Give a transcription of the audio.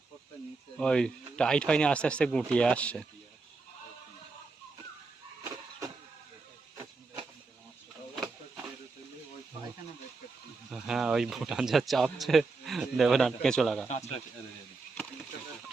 ওই টাইট হয়নি, আস্তে আস্তে গুটিয়ে আসছে। হ্যাঁ, ওই ভুটান যা চাপছে, দেবে না কেঁচো লাগা।